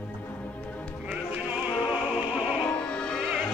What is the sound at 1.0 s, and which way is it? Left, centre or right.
Music, centre.